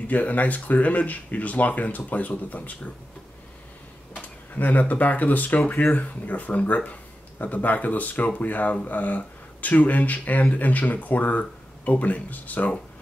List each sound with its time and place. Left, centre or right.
0.1 s speech: left
4.6 s speech: left